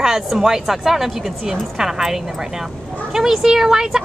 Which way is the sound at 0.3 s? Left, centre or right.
Centre.